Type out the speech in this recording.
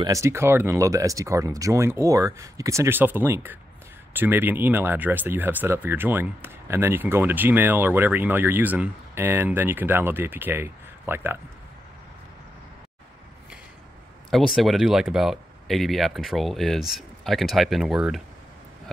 An SD card and then load the SD card into the Joying, or you could send yourself the link to maybe an email address that you have set up for your Joying, and then you can go into Gmail or whatever email you're using, and then you can download the APK like that. I will say what I do like about ADB App Control is I can type in a word.